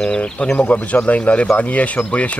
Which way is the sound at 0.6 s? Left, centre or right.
Left.